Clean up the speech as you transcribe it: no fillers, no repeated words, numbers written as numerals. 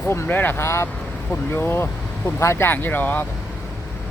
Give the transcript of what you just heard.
คุ้มเลยล่ะครับ คุ้มอยู่ คุ้มค่าจ้างอยู่หรอก